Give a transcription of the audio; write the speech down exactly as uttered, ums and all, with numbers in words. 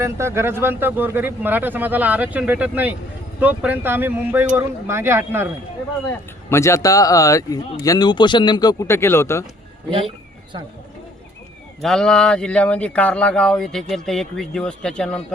पर्यंत गरजवंत गोरगरीब मराठा समाजाला आरक्षण भेटत नाही तोपर्यंत आम्ही मुंबईवरून मागे हटणार नाही. म्हणजे आता अ, यांनी उपोषण नेमकं कुठं केलं होतं? मी जालना जिल्ह्यामध्ये कार्ला गाव येथे केलं तर एकवीस दिवस. त्याच्यानंतर.